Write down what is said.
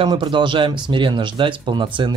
Мы продолжаем смиренно ждать полноценной.